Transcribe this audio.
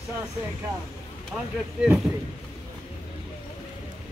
150, 150.